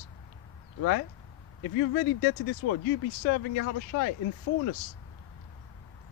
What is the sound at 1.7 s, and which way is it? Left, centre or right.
Speech, left.